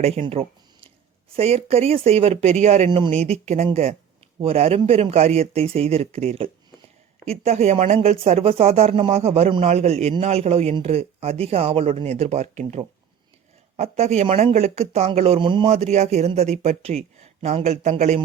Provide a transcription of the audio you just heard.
அடைகின்றோம். செயற்கரிய செய்வர் பெரியார் என்னும் நீதிக்கிணங்க ஓர் அரும்பெரும் காரியத்தை செய்திருக்கிறீர்கள். இத்தகைய மனங்கள் சர்வசாதாரணமாக வரும் நாள்கள் எந்நாள்களோ என்று அதிக ஆவலுடன் எதிர்பார்க்கின்றோம். அத்தகைய மனங்களுக்கு தாங்கள் ஒரு முன்மாதிரியாக இருந்ததை பற்றி நாங்கள் தங்களை